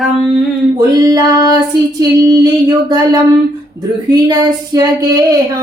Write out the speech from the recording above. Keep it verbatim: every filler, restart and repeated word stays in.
ఉల్లాసి చిల్లియుగలం ద్రుహిణస్య గేహం.